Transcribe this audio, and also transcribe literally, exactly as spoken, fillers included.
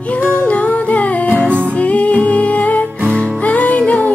You know that I see it. I know.